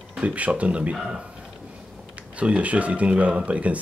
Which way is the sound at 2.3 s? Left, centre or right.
Right.